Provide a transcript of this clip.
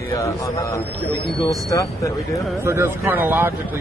On the Eagles stuff that we do. So just chronologically.